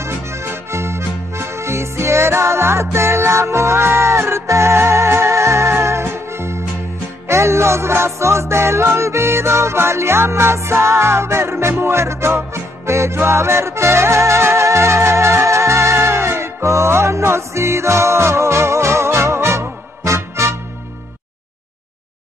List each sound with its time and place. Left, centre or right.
0.0 s accordion: right
7.2 s music: right